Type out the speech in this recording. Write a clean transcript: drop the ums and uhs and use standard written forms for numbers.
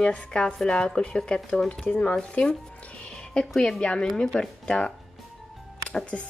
Mia scatola col fiocchetto con tutti gli smalti e qui abbiamo il mio porta accessori.